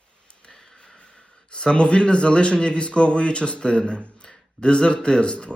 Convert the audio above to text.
Самовільне залишення військової частини, дезертирство.